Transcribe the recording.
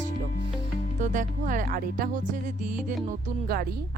ছিল। তো দেখো, আর এটা হচ্ছে যে দিদিদের নতুন গাড়ি।